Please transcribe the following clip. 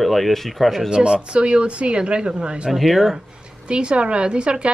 Like this, she crushes them up. So you would see and recognize. And here? These are.